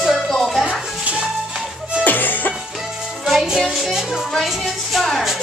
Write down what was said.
Circle back. Right hand's in, right hand star.